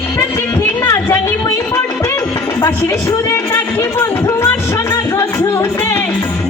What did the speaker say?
চিঠি না জানি মুই পড়তে, বাঁশির সুরে ডাকি বন্ধু আর সোনা গছুতে।